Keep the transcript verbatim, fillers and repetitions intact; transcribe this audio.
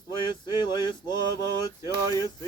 І сила, і слава Отця і Сина.